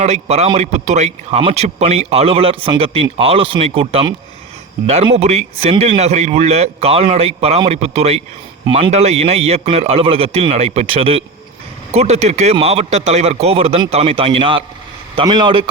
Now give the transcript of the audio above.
கால்நடை பராமரிப்புத்துறை அமைச்சுப்பணி அலுவலர் சங்கத்தின் ஆலோசனைக் கூட்டம் தருமபுரி செந்தில் நகரில் உள்ள கால்நடை பராமரிப்புத்துறை மண்டல இணை இயக்குநர் அலுவலகத்தில் நடைபெற்றது. கூட்டத்திற்கு மாவட்ட தலைவர் கோவர்தன் தலைமை தாங்கினார். தமிழ்நாடு.